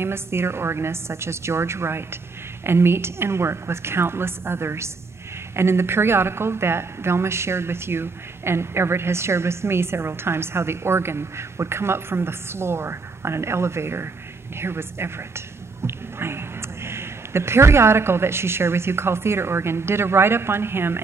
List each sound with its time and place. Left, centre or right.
0.0 s a woman's voice: right